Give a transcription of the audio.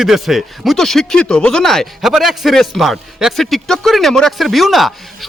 দেশে মুই তো শিক্ষিত, বোঝো নাই? হেবার এক্সের স্মার্ট, এক্সের টিকটক করি না, মোর এক্সের ভিউ না।